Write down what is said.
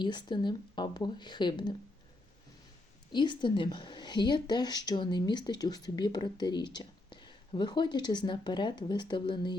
Істинним або хибним. Істинним є те, що не містить у собі протиріччя. Виходячи з наперед виставленої